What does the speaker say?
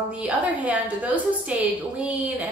On the other hand, those who stayed lean and